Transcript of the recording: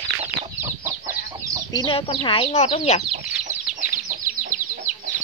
Tí nữa con hái ngọt không nhỉ?